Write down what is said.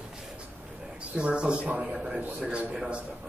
So we're postponing it, but I just figured I'd get a